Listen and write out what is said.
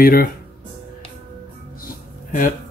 Meter at